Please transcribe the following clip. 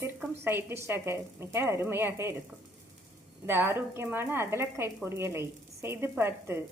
Side டிஷ்ஷாக மிக அருமையாக இருக்கும். இந்த ஆரோக்கியமான அதலக்காய் பொரியலை செய்து பார்த்து